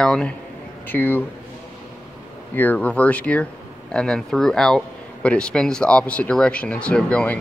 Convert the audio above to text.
Down to your reverse gear and then throughout, but it spins the opposite direction instead of going.